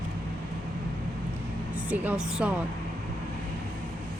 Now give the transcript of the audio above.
Six of Swords.